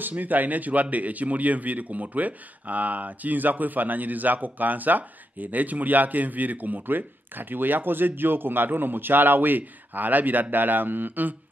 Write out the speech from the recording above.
Smith alina ekirwadde ekimuli enviiri ku mutwe, kiyinza kwefaananyirizaako kansa, naye kimulyako enviiri ku mutwe. Kati we yakoze joke ng'ate ono mukyala we alabira ddala.